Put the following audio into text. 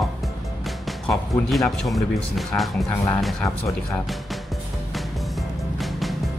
ขอบคุณที่รับชมรีวิวสินค้าของทางร้านนะครับ สวัสดีครับ